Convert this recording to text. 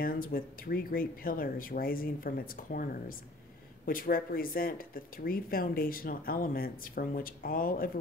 With three great pillars rising from its corners, which represent the three foundational elements from which all of